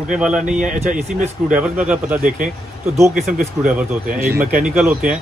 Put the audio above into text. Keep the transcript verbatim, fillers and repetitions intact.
टूटने वाला नहीं है। अच्छा, इसी में स्क्रू ड्राइवर में अगर पता देखें तो दो किस्म के स्क्रू ड्राइवर होते हैं, एक मैकेनिकल होते हैं।